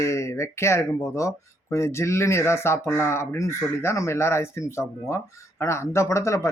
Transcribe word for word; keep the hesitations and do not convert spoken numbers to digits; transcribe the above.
வெக்கையாக இருக்கும்போதோ கொஞ்சம் ஜில்லுன்னு எதாவது சாப்பிட்லாம் அப்படின்னு சொல்லி தான் நம்ம எல்லோரும் ஐஸ்கிரீம் சாப்பிடுவோம். ஆனால் அந்த படத்தில்.